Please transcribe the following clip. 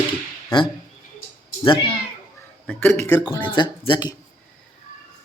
हां, जा. नाही, कर की, कर खोड्याचा, जा की.